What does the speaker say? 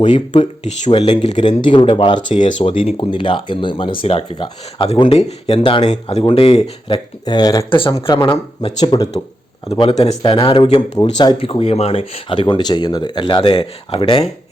കൊഴുപ്പ് ടിഷ്യൂ അല്ലെങ്കിൽ ഗ്രന്ഥികളുടെ വളർച്ചയെ സ്വാധീനിക്കുന്നില്ല എന്ന് മനസ്സിലാക്കുക. അതുകൊണ്ട് എന്താണ്? അതുകൊണ്ട് രക്തചംക്രമണം മെച്ചപ്പെടുത്തും. അതുപോലെ തന്നെ സ്തനാരോഗ്യം പ്രോത്സാഹിപ്പിക്കുകയുമാണ് അതുകൊണ്ട് ചെയ്യുന്നത്. അല്ലാതെ അവിടെ